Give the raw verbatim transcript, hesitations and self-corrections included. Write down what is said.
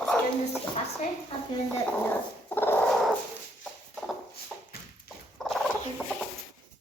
Skal jeg bare se, og.